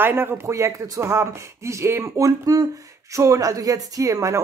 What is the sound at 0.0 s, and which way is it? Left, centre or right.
Speech, right.